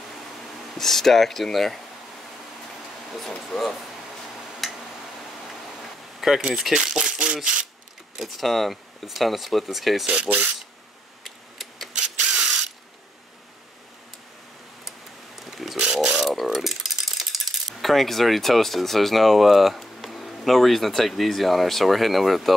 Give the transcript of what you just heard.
It's stacked in there. This one's rough. Cracking these case bolts loose. It's time. It's time to split this case up, boys. These are all out already. Crank is already toasted, so there's no reason to take it easy on her. So we're hitting it with the